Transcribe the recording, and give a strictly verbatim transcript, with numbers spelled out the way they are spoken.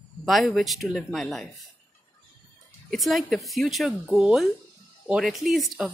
by which to live my life. It's like the future goal, or at least a